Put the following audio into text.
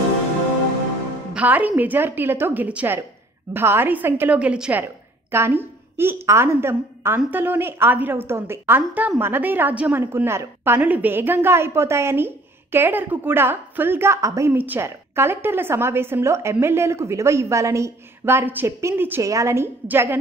భారీ మెజారిటీలతో గెలిచారు, భారీ సంఖ్యలో గెలిచారు. కానీ ఈ ఆనందం అంతలోనే ఆవిరవుతోంది. అంతా మనదే రాజ్యం అనుకున్నారు. పనులు వేగంగా అయిపోతాయని కేడర్కు కూడా ఫుల్గా అభయమిచ్చారు. కలెక్టర్ల సమావేశంలో ఎమ్మెల్యేలకు విలువ ఇవ్వాలని, వారు చెప్పింది చేయాలని జగన్.